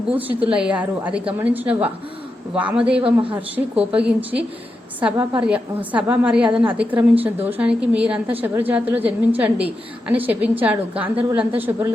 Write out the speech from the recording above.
భూషితులయ్యారు. అది గమనించిన వామదేవ మహర్షి కోపగించి సభా మర్యాదను అతిక్రమించిన దోషానికి మీరంతా శబరజాతిలో జన్మించండి అని శపించాడు. గాంధర్వులంతా శబరులుగా.